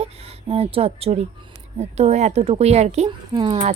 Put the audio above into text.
চচ্চড়ি। তো এতটুকুই আর কি।